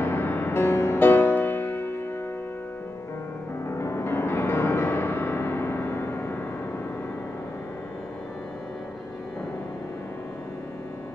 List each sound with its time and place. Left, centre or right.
0.0 s music: left
3.6 s music: left